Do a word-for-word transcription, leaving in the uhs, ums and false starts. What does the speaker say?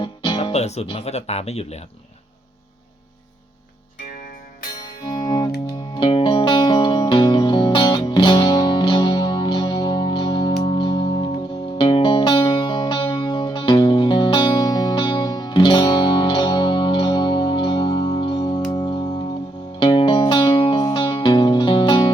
ถ้าเปิดสุดมันก็จะตามไม่หยุดเลยครับ